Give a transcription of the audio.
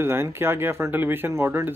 Design किया गया। Front elevation modern.